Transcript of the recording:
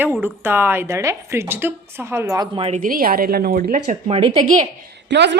ಹುಡುಕ್ತಾ ಇದ್ದಾಳೆ. ಫ್ರಿಜ್ದು ಸಹ ವ್ಲಾಗ್ ಮಾಡಿದ್ದೀನಿ, ಯಾರೆಲ್ಲ ನೋಡಿಲ್ಲ ಚೆಕ್ ಮಾಡಿ. ತೆಗಿ, ಕ್ಲೋಸ್.